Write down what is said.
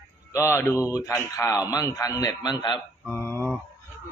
ก็ดูทางข่าวมั่งทางเน็ตมั่งครับ อ๋อ